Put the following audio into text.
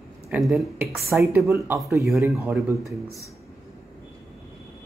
And then excitable after hearing horrible things.